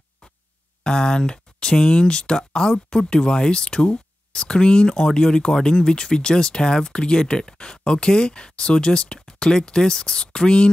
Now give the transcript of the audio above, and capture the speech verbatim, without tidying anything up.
and change the output device to screen audio recording, which we just have created. Okay, so just click this screen.